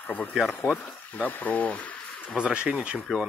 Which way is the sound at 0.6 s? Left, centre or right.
Left.